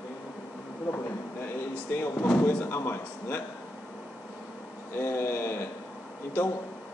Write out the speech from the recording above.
Tem um problema, né? Eles têm alguma coisa a mais, né? Então,